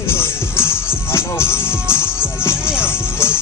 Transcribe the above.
I know. Like, damn.